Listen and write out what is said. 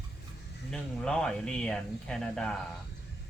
100 เหรียญแคนาดา